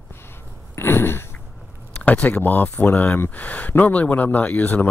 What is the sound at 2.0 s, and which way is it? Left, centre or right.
Speech, left.